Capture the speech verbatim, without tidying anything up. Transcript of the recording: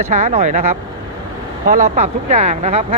ช้าหน่อยนะครับ พอเราปรับทุกอย่างนะครับ